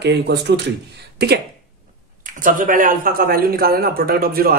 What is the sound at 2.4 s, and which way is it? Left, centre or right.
A man's voice, right.